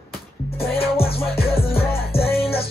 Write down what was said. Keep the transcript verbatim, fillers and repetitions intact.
Pain, I watch my cousin die. They ain't.